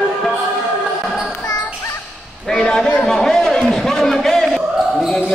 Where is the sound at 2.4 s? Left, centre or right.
Centre.